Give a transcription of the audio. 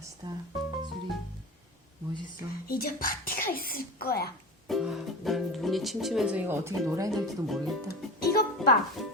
멋있다. 수리 멋있어. 이제 파티가 있을 거야. 아, 난 눈이 침침해서 이거 어떻게 놀아야 될지도 모르겠다. 이것 봐.